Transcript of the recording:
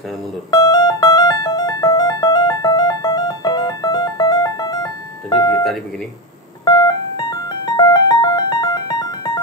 Saya mundur. Jadi tadi begini.